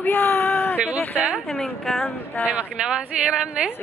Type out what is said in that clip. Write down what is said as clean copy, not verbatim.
¿Te gusta? Gente, me encanta. ¿Te imaginabas así de grande?